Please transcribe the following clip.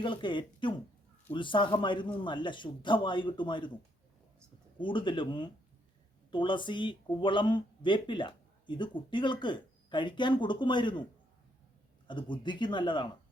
കുട്ടികൾക്ക് ഏറ്റവും ഉത്സാഹമായിരുന്നു, നല്ല ശുദ്ധവായു കിട്ടുമായിരുന്നു. കൂടുതലും തുളസി, കൂവളം, വേപ്പില ഇത് കുട്ടികൾക്ക് കഴിക്കാൻ കൊടുക്കുമായിരുന്നു. അത് ബുദ്ധിക്ക് നല്ലതാണ്.